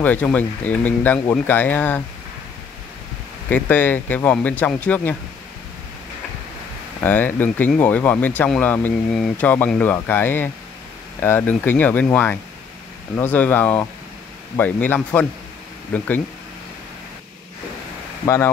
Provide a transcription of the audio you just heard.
Về cho mình thì mình đang uốn cái vòm bên trong trước nha. Đấy, đường kính của cái vòm bên trong là mình cho bằng nửa cái đường kính ở bên ngoài, nó rơi vào 75 phân đường kính. Bạn nào.